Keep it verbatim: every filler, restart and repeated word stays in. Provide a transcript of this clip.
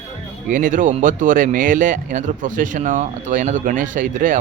ಏನಿದ್ರು ಒಂಬತ್ತುವರೆ ಮೇಲೆ ಏನಾದರೂ ಪ್ರೊಸೆಷನು ಅಥವಾ ಏನಾದರೂ ಗಣೇಶ ಇದ್ದರೆ.